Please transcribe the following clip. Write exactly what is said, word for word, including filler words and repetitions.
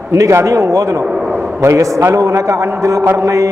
இன்னைக்கு அதையும் ஓதணும். வயஸ் அலூனக அன்தில் கர்ணை.